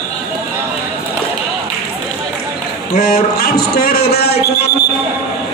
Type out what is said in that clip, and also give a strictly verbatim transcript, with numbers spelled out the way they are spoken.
और अब स्कोर हो गया इक्वल।